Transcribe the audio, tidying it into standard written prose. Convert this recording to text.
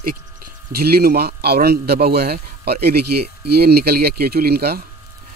एक झिल्ली नुमा आवरण दबा हुआ है। और ये देखिए ये निकल गया केचुल इनका।